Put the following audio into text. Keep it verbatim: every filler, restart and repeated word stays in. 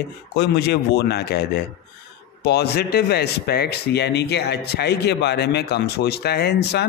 कोई मुझे वो ना कह दे। पॉजिटिव एस्पेक्ट्स यानी कि अच्छाई के बारे में कम सोचता है इंसान।